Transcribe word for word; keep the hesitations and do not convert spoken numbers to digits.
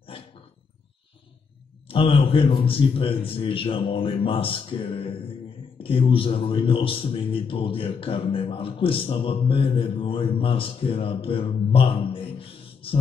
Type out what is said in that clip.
Ecco. A meno che non si pensi, diciamo, alle maschere che usano i nostri nipoti a carnevale. Questa va bene come maschera per Bunny.